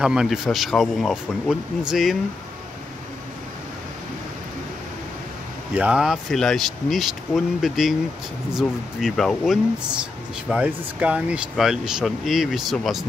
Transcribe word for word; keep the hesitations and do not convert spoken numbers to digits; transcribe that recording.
Kann man die Verschraubung auch von unten sehen. Ja, vielleicht nicht unbedingt so wie bei uns. Ich weiß es gar nicht, weil ich schon ewig sowas